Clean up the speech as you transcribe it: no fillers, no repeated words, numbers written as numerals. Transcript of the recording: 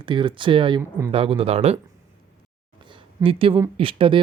തീർച്ചയായും ഉണ്ടാകുന്നതാണ്. നിത്യവും ഇഷ്ടദേവ.